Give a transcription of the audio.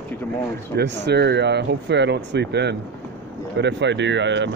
You tomorrow sometime. Yes, sir. Hopefully I don't sleep in. Yeah. But if I do, I'm